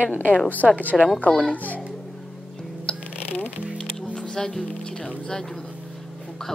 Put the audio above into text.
Usakicara ukabona iki? Uzajya ugira, uzajya.